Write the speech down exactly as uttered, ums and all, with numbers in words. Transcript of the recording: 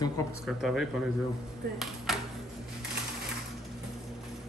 Tem um copo descartável aí pra nós ver. Tem.